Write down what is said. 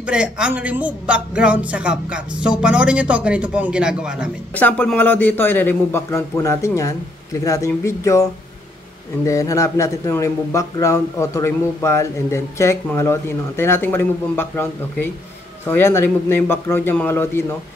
Libre ang remove background sa CapCut. So panoorin nyo to, ganito po ang ginagawa namin. Example mga lodi, ito, i-remove background po natin yan. Click natin yung video. And then hanapin natin itong remove background, auto removal, and then check mga lodi, no. Antayin natin ma-remove ang background, okay? So yan, na-remove na yung background niya mga lodi, no.